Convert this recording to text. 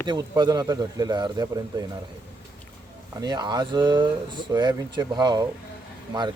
ते उत्पादन आता घटलेलं आहे, अर्ध्यापर्यंत येणार आहे. आणि आज सोयाबीनचे भाव.